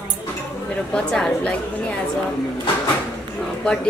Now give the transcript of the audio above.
मेरो बच्चाहरूलाई पनि आज बर्थडे।